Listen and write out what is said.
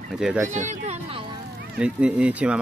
你姐姐再吃。你请妈妈。